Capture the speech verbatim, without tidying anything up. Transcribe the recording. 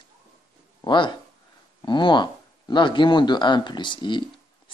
واضح؟ Moins l'argument de un plus i.